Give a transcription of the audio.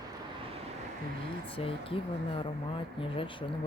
Дивіться, які вони ароматні. Жаль, що не